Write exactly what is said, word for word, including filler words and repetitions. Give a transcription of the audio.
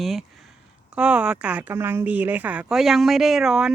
ก็อากาศกำลังดีเลยค่ะ ก็ยังไม่ได้ร้อน